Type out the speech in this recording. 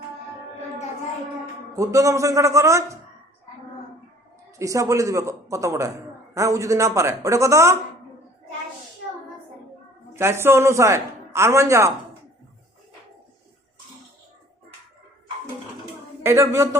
ক্ষুদ্রতম সংখ্যাটা করো, হিসাব বলে দিবে কত বড়। হ্যাঁ, ও যদি না পারে, ওটা কত? 459। আর মান যাও, এটার বৃহত্তম।